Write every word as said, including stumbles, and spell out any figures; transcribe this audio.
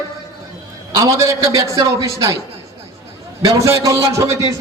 আমাদের একটা ব্যাক্সের অফিস নাই। ব্যবসায়ী কল্যাণ সমিতি।